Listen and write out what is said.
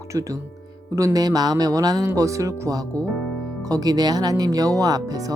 등 무릇 네 마음에 원하는 것을 구하고 거기 네 하나님 여호와 앞에서.